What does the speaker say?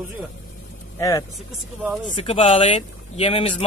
Evet. Sıkı sıkı bağlayın. Sıkı bağlayın. Yemimiz.